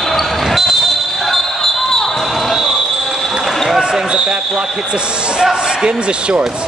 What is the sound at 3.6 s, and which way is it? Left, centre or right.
Speech, centre.